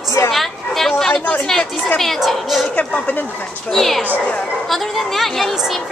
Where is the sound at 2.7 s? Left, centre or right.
Left.